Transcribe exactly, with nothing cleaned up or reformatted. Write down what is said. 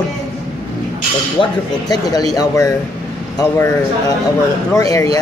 Or quadruple technically our our uh, our floor area.